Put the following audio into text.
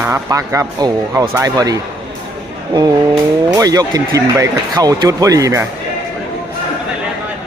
หาปักครับ โอ้เข้าซ้ายพอดี โอ้ยยกทิมๆไปก็เข้าจุดพอดีแม่